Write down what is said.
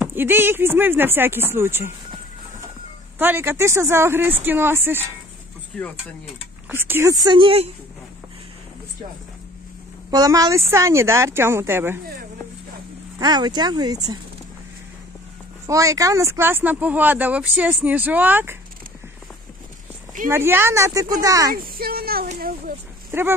Іди їх візьми на всякий случай. Толік, а ти що за огризки носиш? Куски от саней. Куски від саней. Поламались сані, да, Артем, у тебе? Ні, вони витягуються. А, витягуються. Ой, яка у нас класна погода. Вообще сніжок. Мар'яна, ти куди? Все одно воно. Треба.